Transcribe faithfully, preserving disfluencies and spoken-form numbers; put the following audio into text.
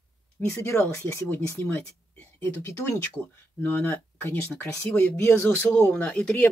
Не собиралась я сегодня снимать эту петунечку, но она, конечно, красивая, безусловно, и требует.